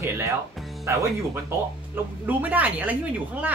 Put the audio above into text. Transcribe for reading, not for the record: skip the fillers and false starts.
เห็นแล้ว แต่ว่าอยู่บนโต๊ะเราดูไม่ได้นี่อะไรที่มันอยู่ข้างล่าง